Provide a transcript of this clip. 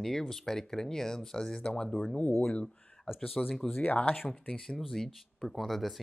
Nervos pericranianos, às vezes dá uma dor no olho. As pessoas, inclusive, acham que tem sinusite por conta dessa